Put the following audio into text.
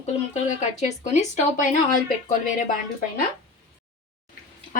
ముక్కలు ముక్కలుగా కట్ చేసుకొని స్టవ్ పైన ఆయిల్ పెట్టుకోవాలి వేరే బాండ్ల పైన.